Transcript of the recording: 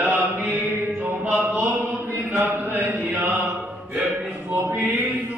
Αμήν των παθών μου την ασθένεια, επισκοπή.